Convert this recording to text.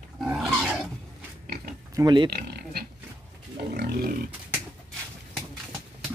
Yung maliit.